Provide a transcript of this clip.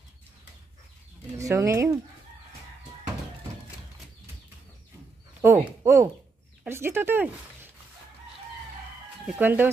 So ngayon. Oh. Alis dito to. Ikuan daw.